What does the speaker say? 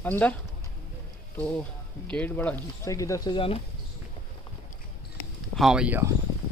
अंदर। तो गेट बड़ा अजीब से, किधर से जाना? हाँ भैया।